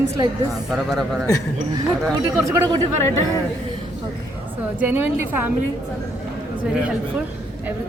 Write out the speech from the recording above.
Like this. പറ പറ പറ. കൂട്ടി, കുറച്ചുകൂടെ കൂട്ടി പറയട്ടെ. So genuinely, family is very helpful. Everything.